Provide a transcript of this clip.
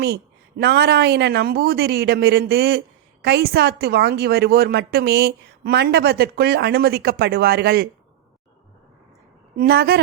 நாராயண நம்பூதிரியிடமிருந்து கைசாத்து வாங்கி வருவோர் மட்டுமே மண்டபத்திற்குள் அனுமதிக்கப்படுவார்கள். நகர.